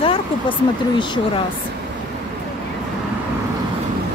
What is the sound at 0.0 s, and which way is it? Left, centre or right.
Speech, left.